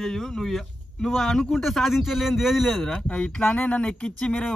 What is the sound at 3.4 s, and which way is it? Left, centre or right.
Speech, left.